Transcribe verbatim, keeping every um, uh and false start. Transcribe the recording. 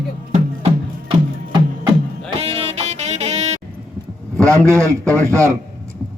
Family health commissioner.